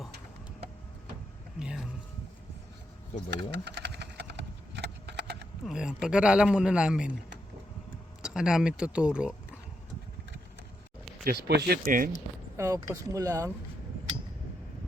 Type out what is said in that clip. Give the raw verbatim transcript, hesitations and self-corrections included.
Yan. Ito ba yun? Ayan. Pag-aralan muna namin. Saka namin tuturo. Just push it in. Tapos mo lang.